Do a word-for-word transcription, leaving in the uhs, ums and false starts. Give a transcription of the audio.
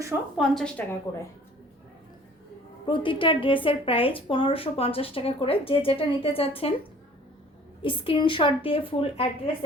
পঞ্চাশ টাকা করে। প্রতিটা ড্রেসের প্রাইস পনেরোশো পঞ্চাশ টাকা করে। যে যেটা নিতে চাচ্ছেন, স্ক্রিনশট দিয়ে ফুল অ্যাড্রেস।